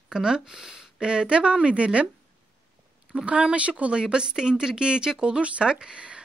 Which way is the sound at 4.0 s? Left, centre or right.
Right.